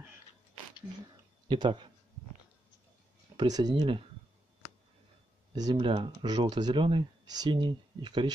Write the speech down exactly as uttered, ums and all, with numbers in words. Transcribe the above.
Итак, присоединили земля желто-зеленый, синий и коричневый.